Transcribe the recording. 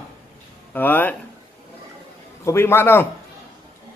Đấy. Có bị mặn không?